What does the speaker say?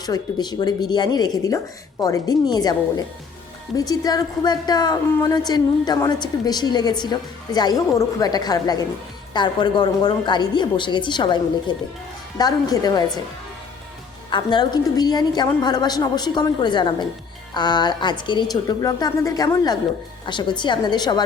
একটু বেশি করে বিরিয়ানি রেখে দিল, পরের দিন নিয়ে যাব বলে। বিচিত্রারও খুব একটা মনে হচ্ছে নুনটা মনে হচ্ছে একটু বেশিই লেগেছিলো, যাই হোক ওরও খুব একটা খারাপ লাগেনি। তারপরে গরম গরম কারি দিয়ে বসে গেছি সবাই মিলে খেতে, দারুণ খেতে হয়েছে। আপনারাও কিন্তু বিরিয়ানি কেমন ভালোবাসেন অবশ্যই কমেন্ট করে জানাবেন। আর আজকের এই ছোট্ট ব্লগটা আপনাদের কেমন লাগলো? আশা করছি আপনাদের সবার।